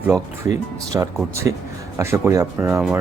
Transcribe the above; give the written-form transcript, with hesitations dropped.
Vlog 3 start করছি। আশা করি আপনারা আমার